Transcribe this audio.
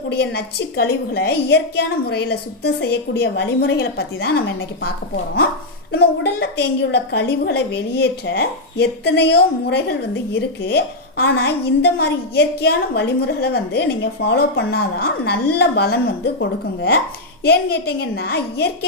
கூடிய நச்சு கழிவுகளை இயற்கையான முறையில் சுத்தம் செய்யக்கூடிய வழிமுறைகளை பற்றி தான் நம்ம இன்றைக்கி பார்க்க போகிறோம். நம்ம உடலில் தேங்கியுள்ள கழிவுகளை வெளியேற்ற எத்தனையோ முறைகள் இருக்குது. ஆனால் இந்த மாதிரி இயற்கையான வழிமுறைகளை நீங்கள் ஃபாலோ பண்ணாதான் நல்ல பலன் கொடுக்குங்க. ஏன்னு கேட்டிங்கன்னா, இயற்கை